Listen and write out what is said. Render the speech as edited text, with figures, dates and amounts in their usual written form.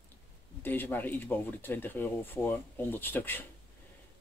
Deze waren iets boven de €20 voor 100 stuks.